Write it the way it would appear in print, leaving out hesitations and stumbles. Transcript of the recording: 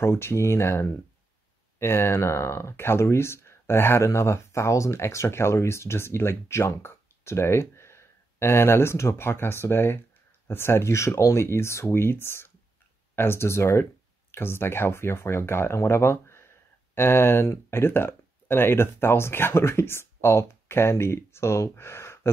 Protein and in calories that I had another 1,000 extra calories to just eat like junk today. And I listened to a podcast today that said you should only eat sweets as dessert because it's like healthier for your gut and whatever. And I did that. And I ate 1,000 calories of candy. So